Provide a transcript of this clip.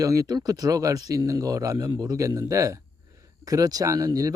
뚫고 들어갈 수 있는 거라면 모르겠는데, 그렇지 않은 일반